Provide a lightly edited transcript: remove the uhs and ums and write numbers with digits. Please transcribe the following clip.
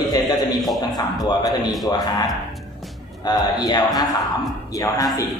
Test ก็จะมีครบทั้ง 3 ตัวก็จะมีตัว Hard EL 53 EL 54